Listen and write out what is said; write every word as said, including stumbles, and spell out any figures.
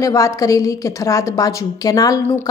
વાત કરેલી કે થરાદ બાજુ કેનાલનું.